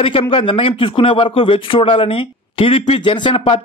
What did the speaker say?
అధికారికంగా నిర్ణయం తీసుకునే వరకు వేచి చూడాలని టీడీపీ జనసేన పార్టీ.